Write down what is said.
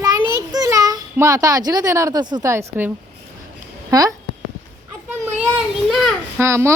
आणि एक तुला. मग आता आजीला देणार तसं आईस्क्रीम? हां. आता मया आली ना. हां, मग.